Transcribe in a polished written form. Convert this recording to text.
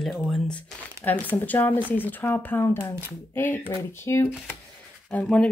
Little ones. Some pyjamas, these are £12 down to 8, really cute. One of